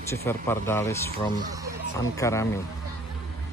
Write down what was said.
Lucifer Pardalis from Ancarami.